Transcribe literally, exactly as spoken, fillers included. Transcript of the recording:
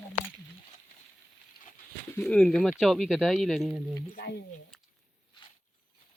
มื้ออื่นก็มาจอบอีกก็ได้อีเลยนี่นะเดี๋ยว ได้เลย.